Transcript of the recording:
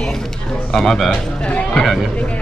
Oh, my bad. I got you.